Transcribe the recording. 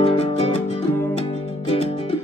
Come home.